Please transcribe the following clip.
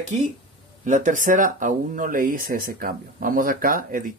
Aquí, la tercera, aún no le hice ese cambio. Vamos acá,